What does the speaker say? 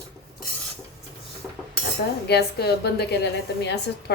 आता गॅस बंद केलेला आहे, तर मी असंच.